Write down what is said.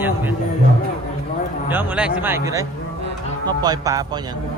ยังเนี่ย เดี๋ยวมื้อแรกสิมาอีกอยู่เด้ มาปล่อยปลาปล่อยหยัง